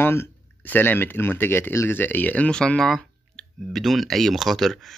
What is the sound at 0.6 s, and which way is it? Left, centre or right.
Speech, left.